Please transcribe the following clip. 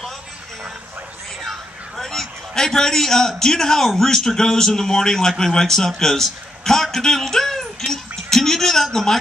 Brady. Hey, Brady, do you know how a rooster goes in the morning, like when he wakes up, goes, cock-a-doodle-doo? Can you do that in the mic?